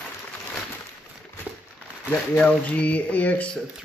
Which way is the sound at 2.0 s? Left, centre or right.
Centre.